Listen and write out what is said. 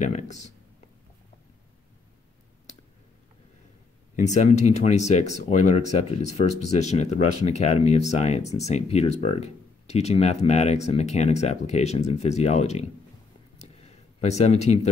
Academics. In 1726, Euler accepted his first position at the Russian Academy of Science in St. Petersburg, teaching mathematics and mechanics applications in physiology. By 1730,